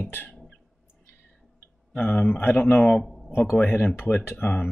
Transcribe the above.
I don't know, I'll go ahead and put